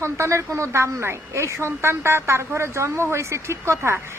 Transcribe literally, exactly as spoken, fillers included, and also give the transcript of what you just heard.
সন্তানের কোনো দাম নাই। এই সন্তানটা তার ঘরে জন্ম হয়েছে ঠিক কথা।